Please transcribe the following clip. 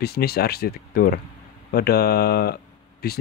Bisnis arsitektur. Pada